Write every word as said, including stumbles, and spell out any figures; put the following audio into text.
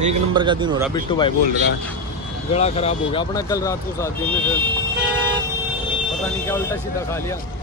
एक नंबर का दिन हो रहा, बिट्टू भाई बोल रहा है गला खराब हो गया अपना कल रात को शादी में से पता नहीं क्या उल्टा सीधा खा लिया।